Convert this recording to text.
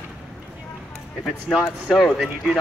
If it's not so, then you do